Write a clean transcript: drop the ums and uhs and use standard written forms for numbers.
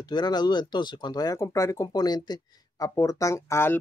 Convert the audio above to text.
Tuvieran la duda, entonces, cuando vayan a comprar el componente, aportan al